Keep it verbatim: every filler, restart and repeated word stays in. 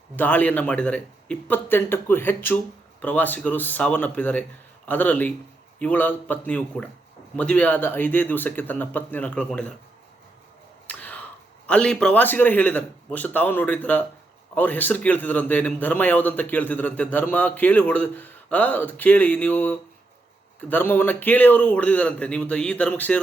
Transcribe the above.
ದಾಳಿಯನ್ನು ಮಾಡಿದ್ದಾರೆ. ಇಪ್ಪತ್ತೆಂಟಕ್ಕೂ ಹೆಚ್ಚು ಪ್ರವಾಸಿಗರು ಸಾವನ್ನಪ್ಪಿದ್ದಾರೆ. ಅದರಲ್ಲಿ ಇವಳ ಪತ್ನಿಯೂ ಕೂಡ. ಮದುವೆಯಾದ ಐದೇ ದಿವಸಕ್ಕೆ ತನ್ನ ಪತ್ನಿಯನ್ನು ಕಳ್ಕೊಂಡಿದ್ದಾರೆ. ಅಲ್ಲಿ ಪ್ರವಾಸಿಗರೇ ಹೇಳಿದ್ದಾರೆ, ಬಹುಶಃ ತಾವು ನೋಡಿರ್ತೀರ, ಅವ್ರ ಹೆಸರು ಕೇಳ್ತಿದ್ರಂತೆ, ನಿಮ್ಮ ಧರ್ಮ ಯಾವುದಂತ ಕೇಳ್ತಿದ್ರಂತೆ. ಧರ್ಮ ಕೇಳಿ ಹೊಡೆದು ಕೇಳಿ ನೀವು ಧರ್ಮವನ್ನು ಕೇಳಿ ಅವರು ಹೊಡೆದಿದ್ದಾರಂತೆ, ನೀವು ಈ ಧರ್ಮಕ್ಕೆ ಸೇರಿ.